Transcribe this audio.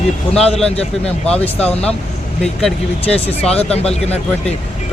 ఈ పునాదులు అని చెప్పి మేము భావిస్తూ ఉన్నాం. మీ ఇక్కడికి విచ్చేసి స్వాగతం పలికినటువంటి